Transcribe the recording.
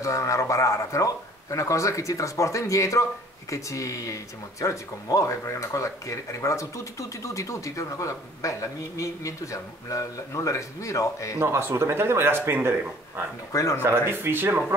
È una roba rara, però è una cosa che ci trasporta indietro e che ci emoziona, ci commuove, perché è una cosa che ha riguardato tutti, tutti, tutti, tutti, è una cosa bella, mi entusiasmo, non la restituirò. E... No, assolutamente, e la spenderemo anche. No, quello non sarà difficile, ma